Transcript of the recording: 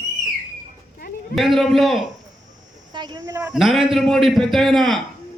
కేంద్రంలో నరేంద్ర మోడీ పెద్ద.